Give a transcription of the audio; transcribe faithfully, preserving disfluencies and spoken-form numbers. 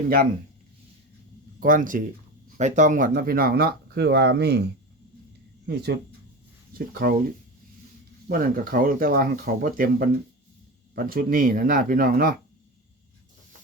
นยัน ก่อนสิไปตองวดเนาะพี่น้องเนาะคือว่ามี มีชุด ชุดเขา ว่านั่นกับเขาแต่ว่าเขาบ่เต็มปัน ปันชุดนี้นะนะพี่น้องเนาะ